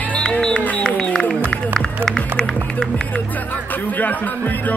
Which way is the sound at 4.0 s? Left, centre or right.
Left.